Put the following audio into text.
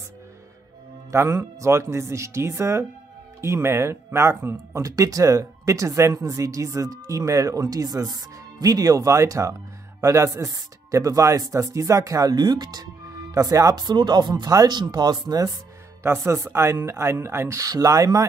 Dann sollten Sie sich diese E-Mail merken. Und bitte, bitte senden Sie diese E-Mail und dieses Video weiter, weil das ist der Beweis, dass dieser Kerl lügt, dass er absolut auf dem falschen Posten ist, dass es ein Schleimer